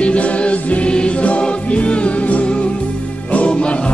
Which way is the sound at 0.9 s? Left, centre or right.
Left.